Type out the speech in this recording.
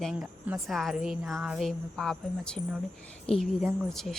విధంగా మా సార్వి, నావి, మా పాప, మా చిన్నోడు ఈ విధంగా వచ్చేసి.